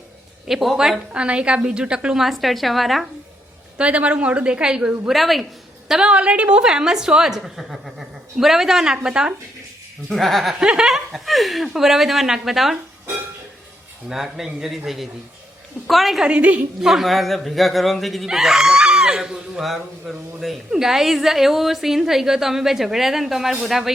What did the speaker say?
એ પોપટ અને એક આ બીજું ટકલું માસ્ટર છે અમારા. તો એ તમારું મોઢું દેખાઈ ગયું. ભૂરાભાઈ, તમે ઓલરેડી બહુ ફેમસ છો જ. ભૂરાભાઈ, તમારું નાક બતાવો ને. ભૂરાભાઈ, તમારું નાક બતાવો ને. નાકને ઇન્જરી થઈ ગઈ હતી. કોણે કરી હતી? બે માણસને ભેગા કરવાનું થઈ ગઈ હતી બધા. એટલે કોઈ દાડો કોઈનું સારું કરવું નહીં. ગાઈઝ, એવો સીન થઈ ગયો તો અમે બે ઝઘડ્યા હતા ને તો અમારા ભૂરાભાઈ.